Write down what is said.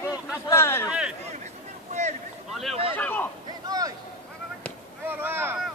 Valeu, valeu. Tem dois. Boa, Luan.